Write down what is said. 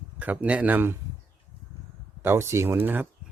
ครับแนะนำ เต๋าสี่หุนนะครับ